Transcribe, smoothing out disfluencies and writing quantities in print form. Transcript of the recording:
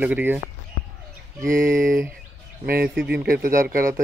लग रही है। ये मैं इसी दिन का इंतज़ार कर रहा था।